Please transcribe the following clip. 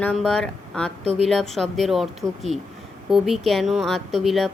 Number, আত্মবিলাপ শব্দের অর্থ কী? কবি কেন আত্মবিলাপ?